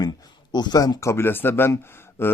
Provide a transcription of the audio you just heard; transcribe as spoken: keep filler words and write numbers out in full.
O Fehm kabilesine ben e,